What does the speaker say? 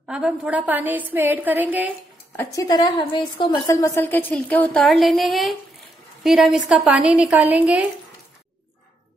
अब हम थोड़ा पानी इसमें ऐड करेंगे। अच्छी तरह हमें इसको मसल मसल के छिलके उतार लेने हैं, फिर हम इसका पानी निकालेंगे।